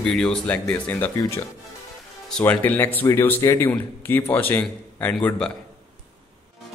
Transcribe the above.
Videos like this in the future. So until next video, stay tuned, keep watching, and goodbye.